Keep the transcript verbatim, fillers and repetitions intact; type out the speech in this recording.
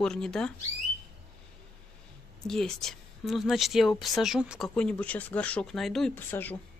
Корни, да? Есть. Ну, значит, я его посажу. В какой-нибудь сейчас горшок найду и посажу.